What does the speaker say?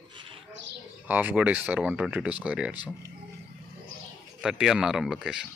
Half కూడా ఇస్తారు. 122 square yards, 30 Annaram location.